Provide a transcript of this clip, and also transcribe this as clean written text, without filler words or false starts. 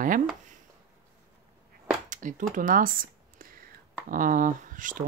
И тут у нас что?